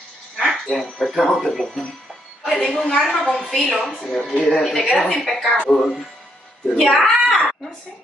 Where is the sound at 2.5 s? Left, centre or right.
Centre.